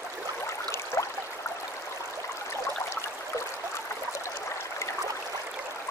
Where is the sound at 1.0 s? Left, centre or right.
Left.